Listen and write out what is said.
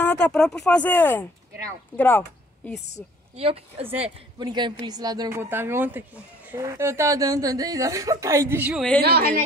Nota própria pra fazer grau. Grau. Isso. E eu, Zé, brincando em polícia ladrão que eu tava ontem. Eu tava dando tanta risada, eu caí de joelho. Não,